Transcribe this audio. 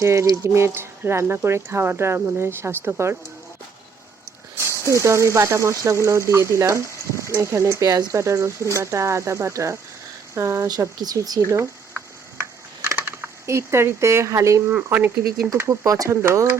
Readymade রান্না করে খাওয়াটা মনে হয় স্বাস্থ্যকর। তো এই তো আমি বাটা মশলাগুলো দিয়ে দিলাম। এখানে পেঁয়াজ বাটা, রসুন বাটা, আদা বাটা সব কিছুই ছিল। ইফতারিতে হালিম অনেকেরই কিন্তু খুব পছন্দ।